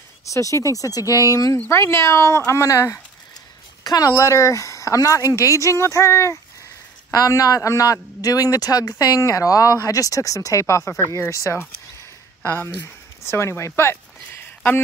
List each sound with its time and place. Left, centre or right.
0.3 s speech: left
1.7 s speech: left
3.8 s speech: left
4.2 s speech: left
7.1 s a man's voice: left
12.6 s speech: left